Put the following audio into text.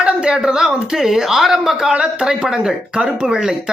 Garden theatre தான் வந்துட்டு ஆரம்ப கால திரைப்படங்கள், கருப்பு வெள்ளை.